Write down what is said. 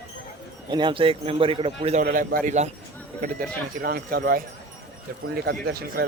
आणि आमचा एक मेंबर इकडं पुढे जाऊ आहे बारीला. इकडे दर्शनाची रांग चालू आहे. तर पुंडलिकाचं दर्शन करायला.